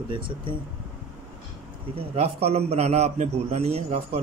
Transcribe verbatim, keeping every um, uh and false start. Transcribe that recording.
देख सकते हैं, ठीक है। रफ कॉलम बनाना आपने भूलना नहीं है, रफ कॉलम।